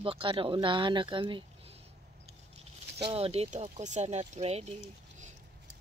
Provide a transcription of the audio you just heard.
Baka naunahan na kami. So, dito ako sa not ready.